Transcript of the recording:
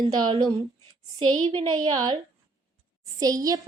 இருந்தாலும் செய்வினையால் செய்ய.